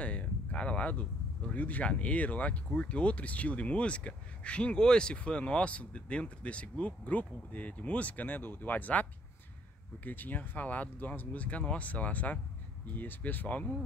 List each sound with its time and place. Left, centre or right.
0.0 s speech: left
10.0 s speech: left